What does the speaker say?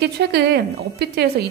최근 업비트에서